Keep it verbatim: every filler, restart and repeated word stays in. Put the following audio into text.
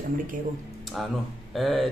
Muligeko. Ah, no. Eh.